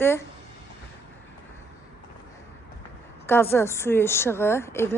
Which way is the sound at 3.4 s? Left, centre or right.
Centre.